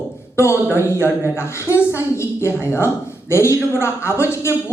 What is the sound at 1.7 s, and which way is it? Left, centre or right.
Speech, left.